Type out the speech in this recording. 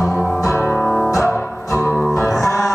(no speech)